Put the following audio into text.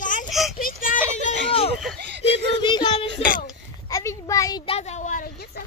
Guys, peace out in the room. People be gonna show. Everybody doesn't want to get some.